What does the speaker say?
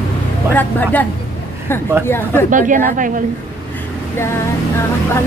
Berat badan. Ya, bagian apa yang paling? Dan paling